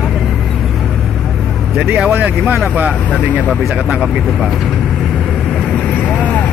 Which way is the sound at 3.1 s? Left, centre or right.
Left.